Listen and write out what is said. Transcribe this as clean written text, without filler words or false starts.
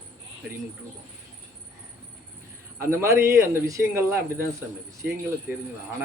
அப்படின்னு விட்டுருக்கோம். அந்த மாதிரி அந்த விஷயங்கள்லாம் அப்படி தான் சாமி. விஷயங்களை தெரிஞ்சுக்கணும். ஆனால்.